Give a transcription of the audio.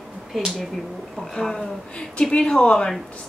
เพลงเดบิวต์ของเขา Tippy Toe มัน